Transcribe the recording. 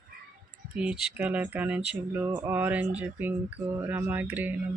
Peach colour కానించి blue, orange, pink, Rama green.